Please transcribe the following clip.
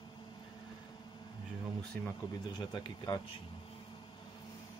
Že ho musím akoby držať taký kratší.